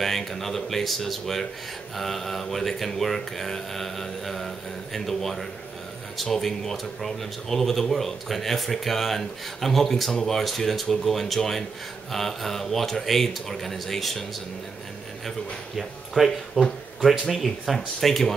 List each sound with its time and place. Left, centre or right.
0.0 s speech: centre
15.2 s speech: centre
16.3 s speech: centre
17.2 s speech: centre